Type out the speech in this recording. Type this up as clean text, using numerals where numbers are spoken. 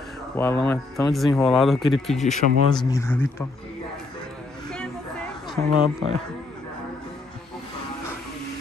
O Alão é tão desenrolado que ele pediu, chamou as minas ali, pá. Quem é você, cara? Olha lá, pai.